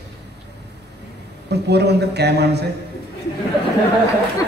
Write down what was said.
पण पोरं म्हणतात, काय माणूस आहे.